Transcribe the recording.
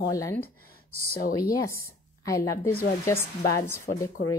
Holland. So yes, I love these were just birds for decoration.